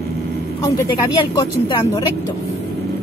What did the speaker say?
Aunque te cabía el coche entrando recto.